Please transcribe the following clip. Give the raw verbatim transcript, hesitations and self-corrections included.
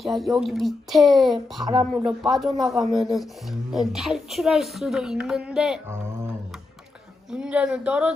야, 여기 밑에 바람으로 빠져나가면은 음. 탈출할 수도 있는데 아. 문제는 떨어져.